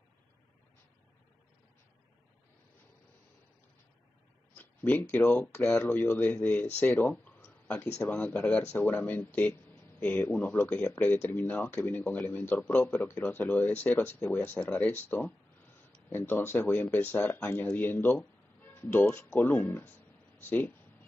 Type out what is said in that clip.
Bien, quiero crearlo yo desde cero. Aquí se van a cargar seguramente unos bloques ya predeterminados que vienen con Elementor Pro, pero quiero hacerlo desde cero, así que voy a cerrar esto. Entonces voy a empezar añadiendo dos columnas, ¿sí?